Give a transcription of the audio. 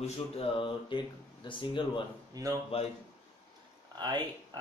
We should take the single one. No. By I.